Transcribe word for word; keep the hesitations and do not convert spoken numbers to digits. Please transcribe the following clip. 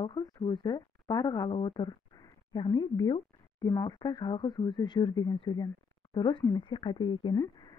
Жалғыз өзі барғалы отыр. Яғни Билл демалыста жалғыз өзі жүр деген сөйлем. Дұрыс немесе қате екенін.